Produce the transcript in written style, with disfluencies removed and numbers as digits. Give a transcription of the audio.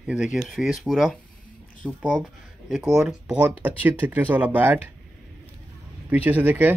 ये देखिए फेस पूरा सुपर्ब। एक और बहुत अच्छी थिकनेस वाला बैट। पीछे से देखें।